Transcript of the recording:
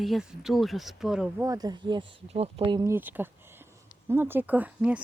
Jest dużo, sporo wody, jest w dwóch pojemniczkach. No tylko.